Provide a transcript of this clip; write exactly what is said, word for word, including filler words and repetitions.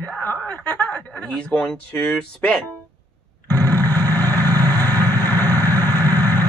And he's going to spin.